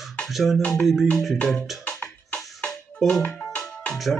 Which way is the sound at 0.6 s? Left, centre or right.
Left.